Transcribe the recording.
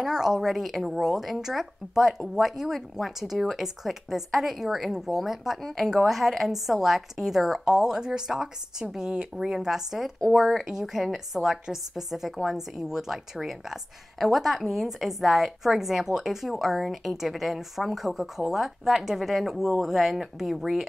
Mine are already enrolled in DRIP, but what you would want to do is click this edit your enrollment button and go ahead and select either all of your stocks to be reinvested, or you can select just specific ones that you would like to reinvest. And what that means is that, for example, if you earn a dividend from Coca-Cola, that dividend will then be